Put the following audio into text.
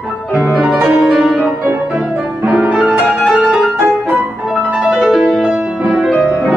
(no speech)